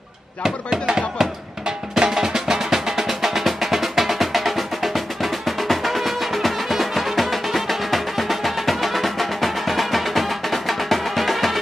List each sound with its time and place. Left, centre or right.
0.8 s speech: centre
2.0 s music: centre